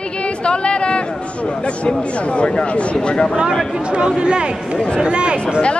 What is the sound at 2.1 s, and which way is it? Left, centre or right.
Speech, left.